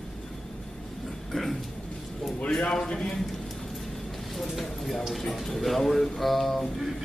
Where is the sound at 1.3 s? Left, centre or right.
Centre.